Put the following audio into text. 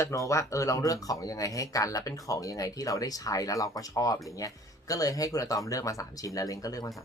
เนอะว่าเออเราเลือกของยังไงให้กัน แล้วเป็นของยังไงที่เราได้ใช้แล้วเราก็ชอบอะไรเงี้ย ก็เลยให้คุณอะตอมเลือกมา 3 ชิ้นแล้วเล้งก็เลือกมา